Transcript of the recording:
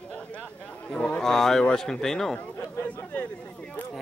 Ah, eu acho que não tem não.